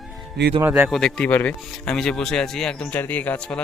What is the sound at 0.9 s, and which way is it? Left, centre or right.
Speech, centre.